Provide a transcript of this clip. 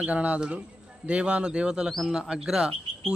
గణనాథుడు దేవాను దేవతల కన్నా అగ్ర.